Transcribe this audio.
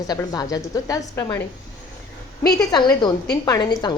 जसं आपण भाज्या धुतो त्याचप्रमाणे. मी इथे चांगले 2-3 पाण्याने चांगले.